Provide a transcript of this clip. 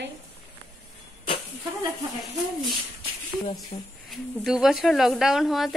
2 বছর লকডাউন হওয়াতে।